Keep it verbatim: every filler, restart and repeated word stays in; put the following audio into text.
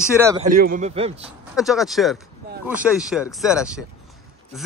شي رابح اليوم ما فهمتش. انت غتشارك، كلشي يشارك. سير الشيخ.